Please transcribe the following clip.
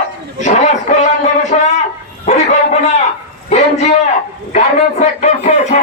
সমাজ কল্যাণ গবেষণা, পরিকল্পনা, NGO, garments sector.